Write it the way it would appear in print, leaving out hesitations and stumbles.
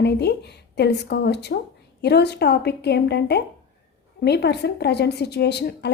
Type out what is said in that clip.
అనేది తెలుసుకోవచ్చు. ఈరోజు టాపిక్ ఏమిటంటే మీ person present situation.